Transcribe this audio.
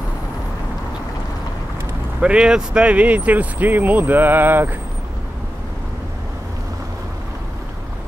Представительский мудак.